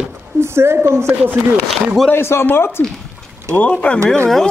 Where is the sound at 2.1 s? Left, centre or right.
Left.